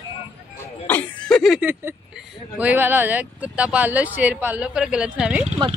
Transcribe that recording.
वही वाला हो जाए, कुत्ता पाल लो शेर पाल लो, पर गलतफहमी मत।